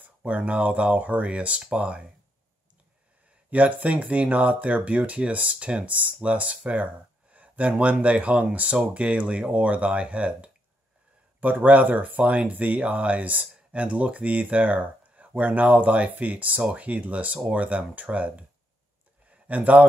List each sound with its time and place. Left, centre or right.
0.2 s speech: right
3.4 s speech: right